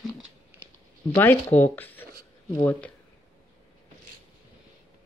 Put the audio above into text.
Байкокс. Вот.